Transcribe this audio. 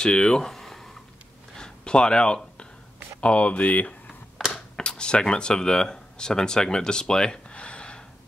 To plot out all of the segments of the 7-segment display.